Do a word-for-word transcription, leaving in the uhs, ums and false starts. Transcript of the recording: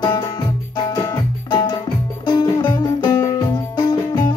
(no speech)